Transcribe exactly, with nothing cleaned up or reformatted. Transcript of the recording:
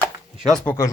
Зараз покажу.